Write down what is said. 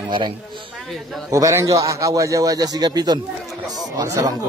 Bereng. Hubereng jo angka wajah-wajah sigapiton. Horas, abangku.